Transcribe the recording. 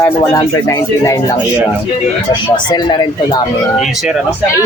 199 lang siya. Ito siya. Sale na rin to namin. Acer, ano?